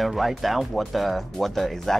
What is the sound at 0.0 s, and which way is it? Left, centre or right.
Speech, centre.